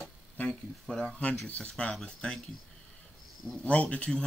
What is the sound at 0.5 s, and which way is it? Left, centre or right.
Speech, centre.